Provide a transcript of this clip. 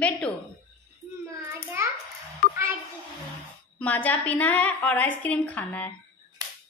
बेटू माजा पीना है और आइसक्रीम खाना है।